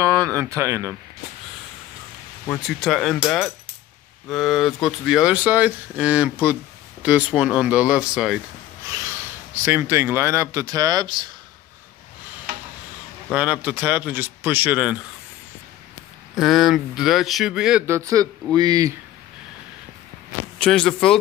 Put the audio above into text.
On and tighten them. Once you tighten that, let's go to the other side and put this one on the left side. Same thing, line up the tabs. Line up the tabs and just push it in. And that should be it. That's it. We changed the filter.